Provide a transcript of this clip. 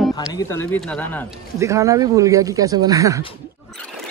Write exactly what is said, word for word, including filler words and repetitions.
खाने की तलब ही इतना था ना, दिखाना भी भूल गया कि कैसे बनाया।